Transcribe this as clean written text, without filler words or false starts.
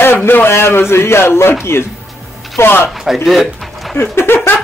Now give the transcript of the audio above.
Have no ammo, so you got lucky as fuck. I did.